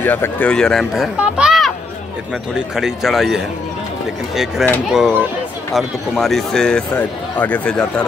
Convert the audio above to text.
जा सकते हो, ये रैंप है, इसमें थोड़ी खड़ी चढ़ाई है, लेकिन एक रैंप अर्धकुमारी से शायद आगे से जाता है।